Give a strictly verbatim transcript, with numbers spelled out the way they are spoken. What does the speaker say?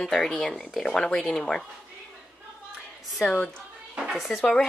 thirty and they don't want to wait anymore. So this is what we're